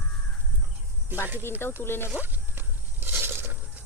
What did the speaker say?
বাকি তিনটাও তুলে নেব।